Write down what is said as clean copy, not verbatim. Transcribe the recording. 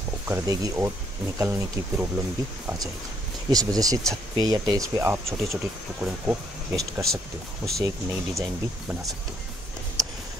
कर देगी और निकलने की प्रॉब्लम भी आ जाएगी। इस वजह से छत पे या टेरेस पे आप छोटे छोटे टुकड़ों को पेस्ट कर सकते हो, उससे एक नई डिज़ाइन भी बना सकते हो।